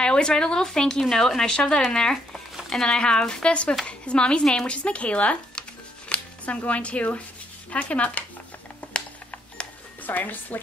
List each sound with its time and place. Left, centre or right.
0.0 s speech: centre
8.9 s camera: left
10.0 s a woman's voice: left